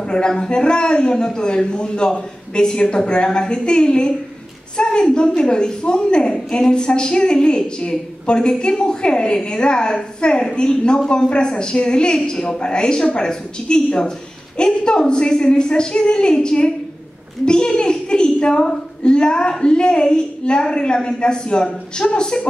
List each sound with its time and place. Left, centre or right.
0.0 s a woman's voice: left